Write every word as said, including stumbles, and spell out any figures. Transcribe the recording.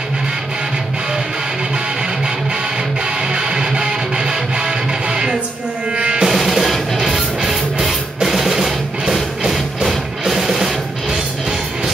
Let's play.